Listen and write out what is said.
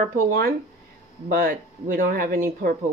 Purple one, but we don't have any purple.